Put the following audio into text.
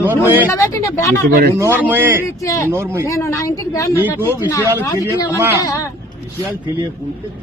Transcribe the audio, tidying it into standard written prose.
నువ్వు నిలబెట్టిన బ్యానర్ నువ్వు నోరు మూయి. కట్టించిన, నీకు ఇచ్చే. నువ్వు నోరు మూయి. నేను నా ఇంటికి బ్యానర్ కట్టించిన. నీకు విషయాలు తెలియ అమ్మా, రాజకీయం అంటే విషయాలు తెలియకుంటే.